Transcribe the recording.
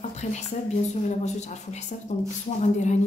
Après الحساب، bien sûr الا بغيتو تعرفوا الحساب، donc soit غنديرها.